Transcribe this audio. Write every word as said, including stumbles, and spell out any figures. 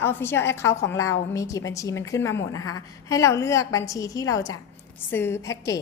Official Account ของเรามีกี่บัญชีมันขึ้นมาหมดนะคะ ให้เราเลือกบัญชีที่เราจะซื้อแพ็กเกจ